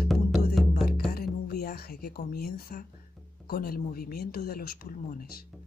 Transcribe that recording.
Punto de embarcar en un viaje que comienza con el movimiento de los pulmones.